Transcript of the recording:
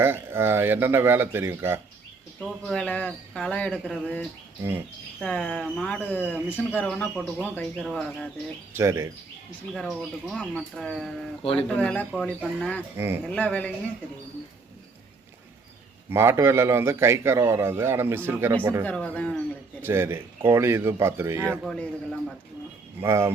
என்னென்ன வேலை தெரியும்க்கா? தோப்பு வேலை, களை எடுக்கிறது. மாடு மிஷின் கறவைனா போட்டுக்குவோம், கை கறவை ஆகாது. சரி. மிஷின் கறவை போட்டுக்குவோம். மற்ற கோழி வேலை, கோழி பண்ணை, எல்லா வேலையுமே தெரியும். மாட்டு வேலையில் வந்து கை கறவை வராது, ஆனால் மிஷின் கறவை போட்டு. கறவை தான் எங்களுக்கு தெரியும். சரி, கோழி இது பார்த்துருவீங்க? கோழி இதுக்கெல்லாம் பார்த்துக்குவோம்.